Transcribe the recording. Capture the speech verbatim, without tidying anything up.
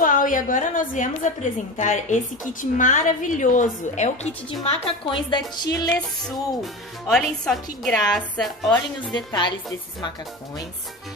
E agora nós viemos apresentar esse kit maravilhoso. É o kit de macacões da Chilesul. Olhem só que graça, olhem os detalhes desses macacões.